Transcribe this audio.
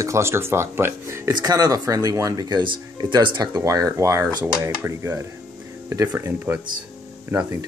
A clusterfuck, but it's kind of a friendly one because it does tuck the wires away pretty good. The different inputs, nothing.